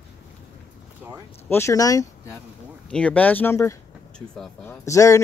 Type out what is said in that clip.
Sorry? What's your name? Davenport. And your badge number? 255. Is there any